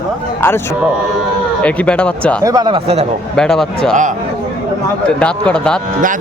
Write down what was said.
আরে এ কি বেটা বাচ্চা? এই বাটা বাচ্চা দেখো। বেটা বাচ্চা। হ্যাঁ। দাঁত কটা দাঁত? দাঁত।